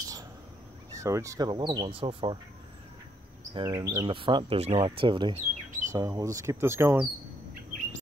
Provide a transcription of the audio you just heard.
So we just got a little one so far. And in the front, there's no activity. So we'll just keep this going.